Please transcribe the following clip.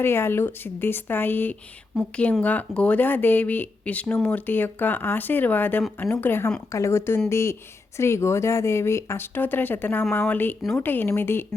కార్యాలు సిద్ధిస్తాయి. ముఖ్యంగా గోదాదేవి విష్ణుమూర్తి యొక్క ఆశీర్వాదం అనుగ్రహం కలుగుతుంది. శ్రీ గోదాదేవి అష్టోత్తర శతనామావళి 108.